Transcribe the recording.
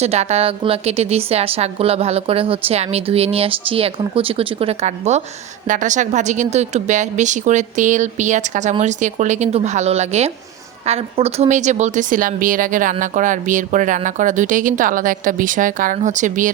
ডাটাগুলো কেটে দিছে আর শাকগুলো ভালো করে হচ্ছে আমি ধুয়ে নিয়ে আসছি, এখন কুচি কুচি করে কাটবো। ডাটা শাক ভাজি কিন্তু একটু বেশি করে তেল, পেঁয়াজ, কাঁচামরিচ দিয়ে করলে কিন্তু ভালো লাগে। আর প্রথমেই যে বলতেছিলাম বিয়ের আগে রান্না করা আর বিয়ের পরে রান্না করা দুইটাই কিন্তু আলাদা একটা বিষয়। কারণ হচ্ছে বিয়ের